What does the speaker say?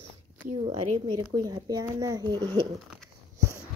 क्यों? अरे मेरे को यहाँ पे आना है।